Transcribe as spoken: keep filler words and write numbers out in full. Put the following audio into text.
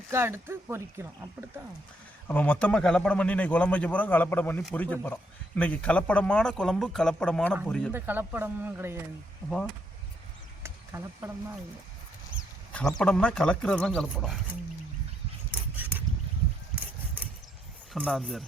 எடுத்து பொரிக்கிறோம், அப்படித்தான். அப்போ மொத்தமாக கலப்படம் பண்ணி இன்னைக்கு குழம்பு வைக்க போகிறோம், கலப்படம் பண்ணி பொரிக்க போகிறோம். இன்னைக்கு கலப்படமான குழம்பு, கலப்படமான பொரியல். இந்த கலப்படமும் கிடையாது. அப்போ கலப்படம்னா இல்லை. கலப்படம்னா கலக்கிறது தான் கலப்படம். கொண்டாந்து.